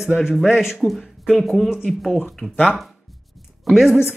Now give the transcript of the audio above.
Cidade do México, Cancún e Porto, tá? Mesmo.